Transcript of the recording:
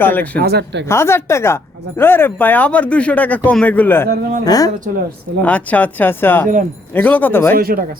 Collection. 1000 টাকা। 1000 টাকা। আরে ভাই, আবার 200 টাকা কম এগুলো। হ্যাঁ, চলে আসছে। আচ্ছা আচ্ছা আচ্ছা, এগুলো কত ভাই? 600 টাকা।